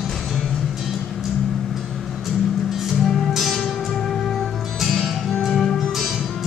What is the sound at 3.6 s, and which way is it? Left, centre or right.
Music, centre.